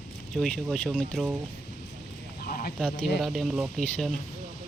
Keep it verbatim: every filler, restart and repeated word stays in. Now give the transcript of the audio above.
જોઈ શકો છો મિત્રો, તાતીવાડા ડેમ લોકેશન.